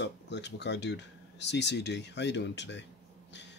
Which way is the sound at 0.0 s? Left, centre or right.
Left.